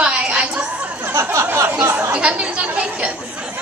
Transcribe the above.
We haven't even done cake yet.